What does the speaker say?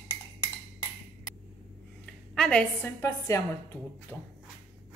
Adesso impastiamo il tutto.